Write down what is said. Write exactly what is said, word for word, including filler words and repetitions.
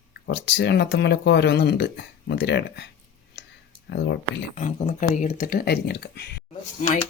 കുറച്ച് എണ്ണത്തുമ്മലൊക്കെ ഓരോന്നുണ്ട് മുതിരയുടെ, അത് കുഴപ്പമില്ല. നമുക്കൊന്ന് കഴുകിയെടുത്തിട്ട് അരിഞ്ഞെടുക്കാം. മൈ.